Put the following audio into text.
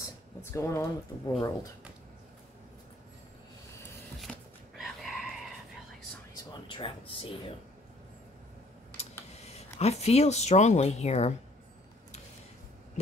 What's going on with the world? Okay, I feel like somebody's wanting to travel to see you. I feel strongly here.